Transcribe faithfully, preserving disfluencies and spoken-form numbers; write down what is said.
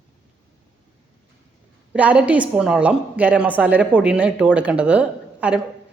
ഒരു അര ടീസ്പൂണോളം ഗരം മസാലയുടെ പൊടിയാണ് ഇട്ട് കൊടുക്കേണ്ടത്. അര.